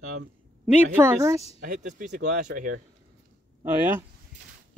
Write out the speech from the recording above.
Neat progress. I hit this piece of glass right here. Oh, yeah?